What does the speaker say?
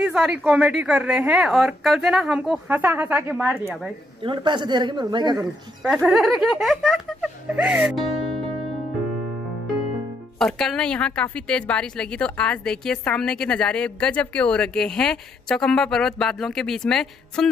सारी कॉमेडी कर रहे हैं और कल से ना हमको हंसा हंसा के मार दिया भाई। इन्होंने पैसे दे रखे, मैं क्या करूं? पैसे दे रखे। और कल ना यहाँ काफी तेज बारिश लगी, तो आज देखिए सामने के नज़ारे गजब के हो रखे हैं। चौखंबा पर्वत बादलों के बीच में सुंदर।